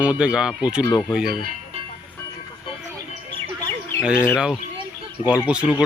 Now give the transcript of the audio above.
মধ্যে গা প্রচুর লোক হয়ে যাবে। এরাও গল্প শুরু।